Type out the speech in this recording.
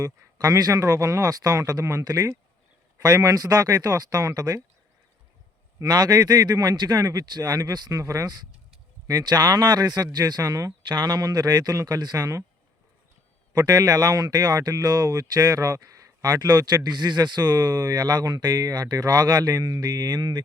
Commission రూపంలో వస్తూ ఉంటుంది. మంత్లీ 5 మంత్స్ దాకా అయితే వస్తూ ఉంటుంది. నాకైతే ఇది మంచిగా అనిపిస్తుంది ఫ్రెండ్స్. నేను చాలా రీసెర్చ్ చేశాను, చాలా మంది రైతులను కలిశాను. పొట్టేళ్ళు ఎలా ఉంటాయి, వాటిల్లో వచ్చే డిసీజెస్ ఎలాగుంటాయి, వాటి రోగాలు ఏంది.